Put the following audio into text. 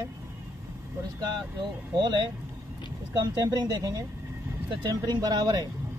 और इसका जो होल है इसका हम चैम्फरिंग देखेंगे, इसका चैम्फरिंग बराबर है।